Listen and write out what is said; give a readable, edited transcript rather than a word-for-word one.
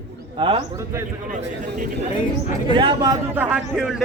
हा? ज्या बाजूचा हात ठेवले.